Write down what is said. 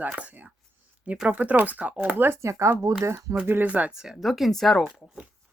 Дніпропетровська область, яка буде мобілізація до кінця року.